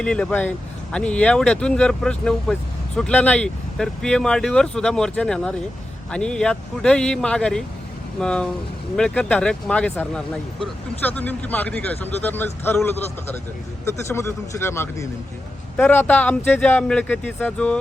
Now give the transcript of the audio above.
लिहिलं पाहिजे आणि एवढ्यातून जर प्रश्न सुटला नाही तर PMRDवर सुद्धा मोर्चा नेणार आहे आणि यात कुठेही माघारी मिळकतधारक मागे सरणार नाही. बरं, तुमची आता नेमकी मागणी काय? समजा त्यांना ठरवलं तर रस्ता करायचा आहे, तर त्याच्यामध्ये तुमची काय मागणी आहे नेमकी? तर आता आमच्या ज्या मिळकतीचा जो